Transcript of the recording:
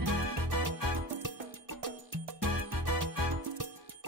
(no speech)